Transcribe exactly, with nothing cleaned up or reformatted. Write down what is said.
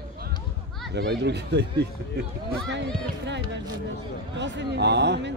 Treba i drugi da igra. Ovo je pred kraj baš da da poslednji A? moment.